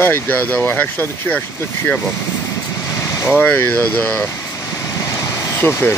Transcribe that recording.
Ay dədə, 82 yaşında kişiyə bax. Ay dədə. Super.